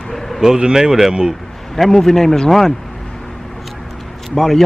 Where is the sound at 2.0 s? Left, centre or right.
Centre.